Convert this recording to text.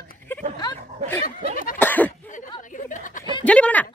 जल्दी बोलो ना।